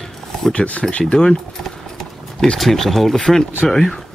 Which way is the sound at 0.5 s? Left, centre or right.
Left.